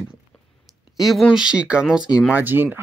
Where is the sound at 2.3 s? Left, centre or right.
Right.